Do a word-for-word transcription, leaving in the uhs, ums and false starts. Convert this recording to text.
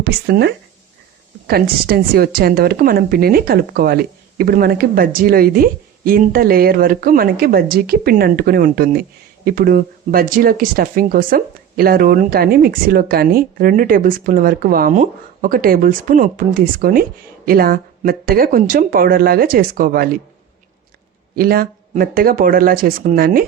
చూపిస్తున్న కన్సిస్టెన్సీ వచ్చేంత వరకు మనం పిండిని కలుపుకోవాలి. ఇప్పుడు మనకి బజ్జీలో ఇది ఇంత లేయర్ వరకు మనకి బజ్జీకి పిండి అంటుకుని ఉంటుంది. ఇప్పుడు బజ్జీలోకి స్టఫింగ్ కోసం ఇలా రోలును కానీ మిక్సీలో కానీ రెండు టేబుల్ స్పూన్ల వరకు వాము, ఒక టేబుల్ స్పూన్ ఉప్పును తీసుకొని ఇలా మెత్తగా కొంచెం పౌడర్ లాగా చేసుకోవాలి. ఇలా మెత్తగా పౌడర్లా చేసుకున్న దాన్ని.